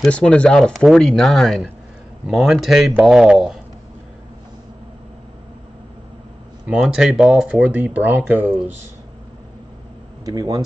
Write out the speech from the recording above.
This one is out of 49. Montee Ball. Montee Ball for the Broncos. Give me 1